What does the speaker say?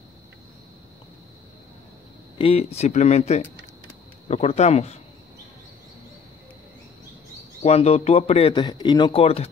Y simplemente lo cortamos. Cuando tú aprietes y no cortes.